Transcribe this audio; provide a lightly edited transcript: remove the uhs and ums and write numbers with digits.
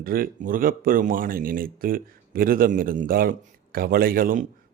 முருகப்பெருமானை நினைத்து விரதமிருந்தால் கவலைகளும்.